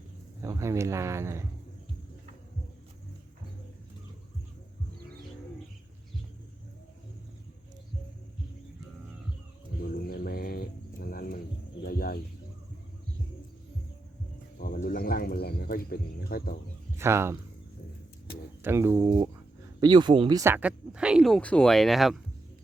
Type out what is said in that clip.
ต้องให้เวลาหน่อย ดูรุ่นแม่ๆนั้นๆมันใหญ่ๆพอมันรุ่นล่างๆมันแรงไม่ค่อยเป็นไม่ค่อยโต ครับ ต้องดูไปอยู่ฝูงพิศักดิ์ก็ให้ลูกสวยนะครับ